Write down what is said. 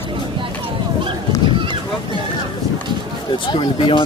It's going to be on.